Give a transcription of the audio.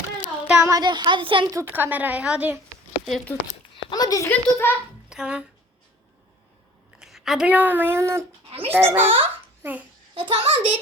Tamam hadi, hadi sen tut kamerayı hadi. Hadi tut. Ama düzgün tut ha. Tamam. Abone olmayı unutmayın. İşte bu. Ne? Ya tamam.